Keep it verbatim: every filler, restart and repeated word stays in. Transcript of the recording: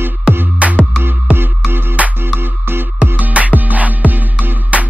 (no speech)